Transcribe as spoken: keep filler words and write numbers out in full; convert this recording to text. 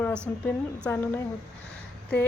असून पण जाणं नाही होत. ते.